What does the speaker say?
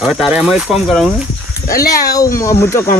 હવે તારે એમાં એક કામ કરવાનું. એટલે હું તો કામ.